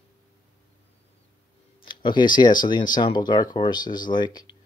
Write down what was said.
Okay, so yeah, so the Ensemble Dark Horse is like